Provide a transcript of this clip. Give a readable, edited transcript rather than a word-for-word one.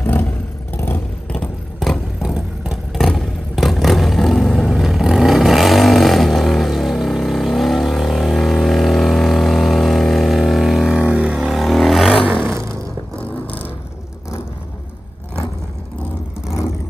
(no speech)